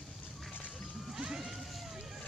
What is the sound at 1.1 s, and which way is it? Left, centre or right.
Vehicle, right.